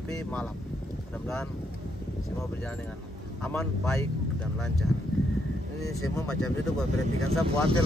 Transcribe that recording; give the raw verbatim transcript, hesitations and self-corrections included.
Malam. Mudah-mudahan semua berjalan dengan aman, baik, dan lancar. Ini semua macam itu gua perhatikan saya khawatir.